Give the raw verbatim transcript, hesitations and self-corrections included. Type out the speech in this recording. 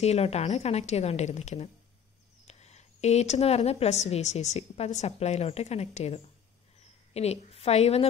സിയിലോട്ടാണ് connect ചെയ്തുകൊണ്ടിരിക്കുന്നത്. Eight എന്ന് പറയുന്നത് plus V C C, അപ്പോൾ അത് സപ്ലൈയിലോട്ട് കണക്ട് ചെയ്തു. ഇനി ഫൈവ് എന്ന്.